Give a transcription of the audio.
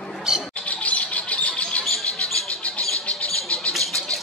(no speech)